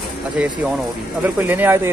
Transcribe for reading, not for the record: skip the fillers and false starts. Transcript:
अच्छा, AC on होगी। अगर कोई लेने आए तो।